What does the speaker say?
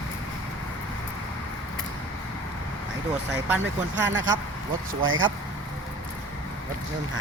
สายโดดใส่ปั้นไม่ควรพลาดนะครับ รถสวยครับ รถเริ่มหา